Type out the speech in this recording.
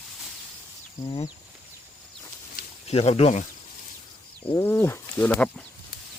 เพียครับด้วง โอ้เจอแล้วครับ